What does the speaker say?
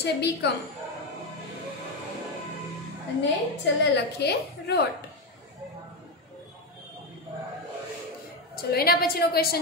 છે બીકમ અને છેલ્લે લખીએ રોટ. ચલો, એના પછીનો ક્વેશ્ચન.